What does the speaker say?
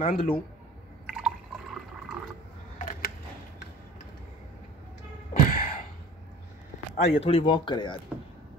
आनंद लूँ। आइए थोड़ी वॉक करें आज।